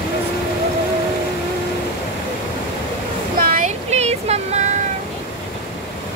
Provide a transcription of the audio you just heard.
Smile please, Mama.